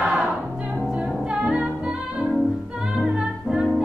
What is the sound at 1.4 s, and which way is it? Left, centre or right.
Music, centre.